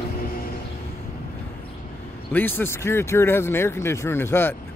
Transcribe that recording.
At least the security turret has an air conditioner in his hut.